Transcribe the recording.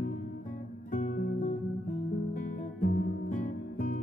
(no speech)